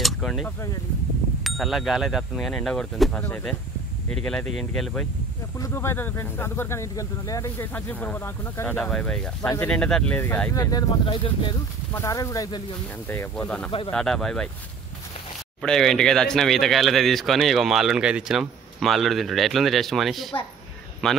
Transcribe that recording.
చేసుకోండి. చల్లగా గాలి అయితే వస్తుంది కానీ ఎండ కొడుతుంది. ఫస్ట్ అయితే ఇంటికి అయితే ఇంటికి వెళ్ళిపోయి ఫుల్ దూపు అవుతుంది ఫ్రెండ్స్, అందుకొరకనే ఇంటికి వెళ్తున్నాం. లేదంటే ఇంకా సంచి పోదాం అనుకున్నా. Tata bye by. ఇక సంచి నిండేటట్లేదు, ఇక అయిపోయింది. లేదు, మాకు అయితే లేదు, మా టార్గెట్ కూడా అయిపోయింది. అంతే ఇక పోతాను. Tata bye bye. ఇప్పుడే ఇక ఇంటికైతే వచ్చినాం. ఈతకాయలు అయితే తీసుకొని ఇక మా అల్లునికి అయితే ఇచ్చినాం. మా అల్లుడు తింటాడు. ఎట్లుంది టేస్ట్ మనీష్? మను?